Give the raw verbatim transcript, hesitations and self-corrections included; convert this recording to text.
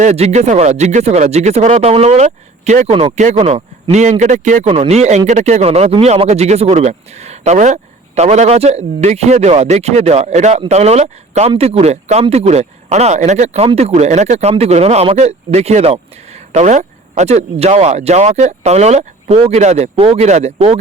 জিজ্ঞাসা করা, জিজ্ঞাসা করা, জিজ্ঞাসা করা তাহলে বলে কে কোনো, কে কোনো, নি এঙ্কেটে কে কোনো, নি এঙ্কেটে কে কোনো, তাহলে তুমি আমাকে জিজ্ঞাসা করবে। তারপরে তারপরে দেখা আছে দেখিয়ে দেওয়া, দেখিয়ে দেওয়া, এটা তাহলে বলে কামতি কুড়ে, কামতি কুড়ে, আনা এনাকে কামতি কুড়ে, এনাকে কামতি কুড়ে, মানে আমাকে দেখিয়ে দাও। তারপরে আছে যাওয়া, যাওয়াকে তাহলে বলে পো গিরাদে, পো গিরাদে, পো।